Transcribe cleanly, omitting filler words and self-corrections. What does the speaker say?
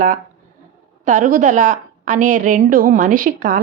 తరుగుదల అనే రెండు మనిషి కాల.